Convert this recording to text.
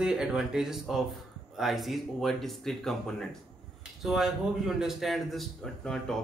The advantages of ICs over discrete components. So I hope you understand this topic.